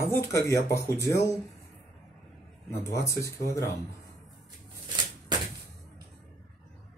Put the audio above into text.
А вот как я похудел на 20 килограмм.